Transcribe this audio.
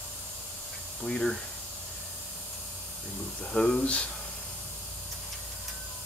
Bleeder. Remove the hose.